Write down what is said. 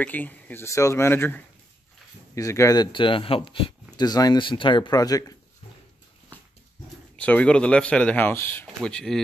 Ricky, he's a sales manager. He's a guy that helped design this entire project. So we go to the left side of the house, which is